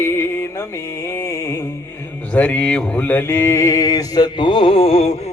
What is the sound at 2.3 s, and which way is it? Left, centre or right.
A man's voice, centre.